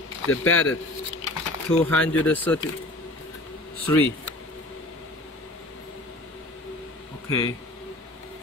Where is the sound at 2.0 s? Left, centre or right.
Centre.